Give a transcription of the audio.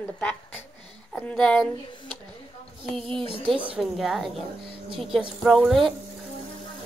The back, and then you use this finger again to just roll it.